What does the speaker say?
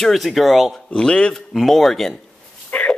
Jersey girl, Liv Morgan.